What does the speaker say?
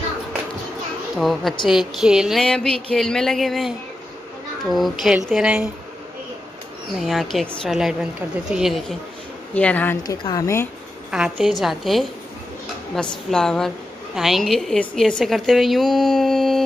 तो बच्चे खेल रहे हैं, अभी खेल में लगे हुए हैं, तो खेलते रहें। मैं यहाँ के एक्स्ट्रा लाइट बंद कर देती हूँ। ये देखें, ये अरहान के काम है, आते जाते बस फ्लावर आएंगे ऐसे करते हुए यूँ।